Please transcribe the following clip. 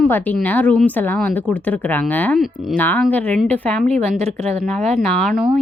பார்த்தீங்கன்னா ரூம்ஸ் எல்லாம் வந்து கொடுத்துருக்குறாங்க. நாங்கள் 2 ஃபேமிலி வந்திருக்கிறதுனால நானும்